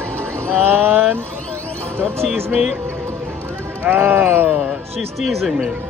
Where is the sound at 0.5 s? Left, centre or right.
Right.